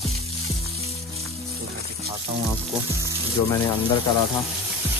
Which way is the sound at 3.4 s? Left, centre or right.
Left.